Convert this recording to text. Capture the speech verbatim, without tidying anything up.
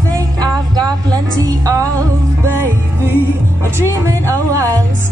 Think I've got plenty of, baby. I'm dreaming a while.